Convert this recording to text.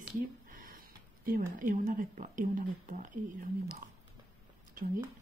Et voilà, et on n'arrête pas, et on n'arrête pas, et j'en ai marre. J'en ai.